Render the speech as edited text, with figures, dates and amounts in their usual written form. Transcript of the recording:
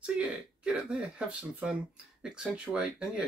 So yeah, get it there, have some fun, accentuate, and yeah,